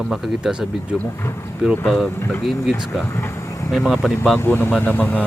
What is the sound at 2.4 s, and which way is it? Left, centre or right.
Speech, centre.